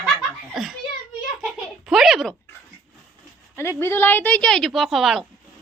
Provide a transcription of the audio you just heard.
ફોડ્યો bro. અને એક બીજું લાવી તો જોઈ પોખો વાળો.